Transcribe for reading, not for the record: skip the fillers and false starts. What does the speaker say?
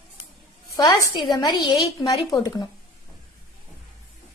First இத மாதிரி 8 மாதிரி போட்டுக்கணும்.